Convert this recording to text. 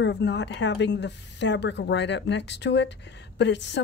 Of not having the fabric right up next to it, but it's